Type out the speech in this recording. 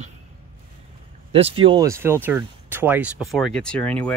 This fuel is filtered twice before it gets here anyway.